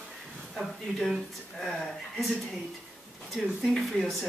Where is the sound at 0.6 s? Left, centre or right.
Centre.